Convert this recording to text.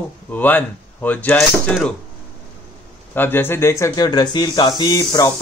1 हो जाए शुरू। तो आप जैसे देख सकते हो ड्रेसिल काफी प्रॉपर।